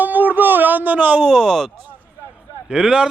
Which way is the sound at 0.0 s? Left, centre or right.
Right.